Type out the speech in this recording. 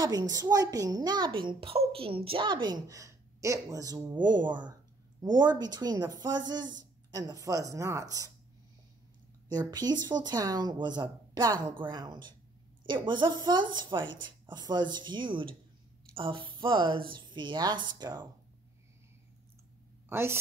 Grabbing, swiping, nabbing, poking, jabbing. It was war. War between the fuzzes and the fuzz-nots. Their peaceful town was a battleground. It was a fuzz fight, a fuzz feud, a fuzz fiasco. I